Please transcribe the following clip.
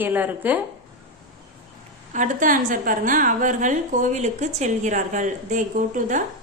இருக்குது. அடுத்த ஆன்சர் பாருங்க. அவர்கள் கோவிலுக்கு செல்கிறார்கள். They go to the